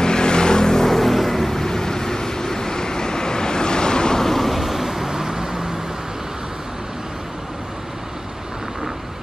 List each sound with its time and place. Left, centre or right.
0.0 s vehicle: left
4.2 s vehicle: centre